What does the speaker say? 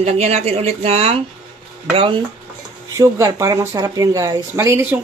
Lagyan natin ulit ng brown sugar para masarap yan, guys. Malinis yung